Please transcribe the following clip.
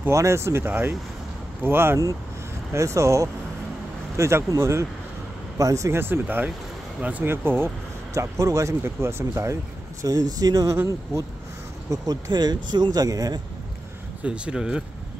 보완했습니다. 보완해서 저희 작품을 완성했습니다. 완성했고, 자, 보러 가시면 될 것 같습니다. 전시는 그 호텔 수영장에 전시를.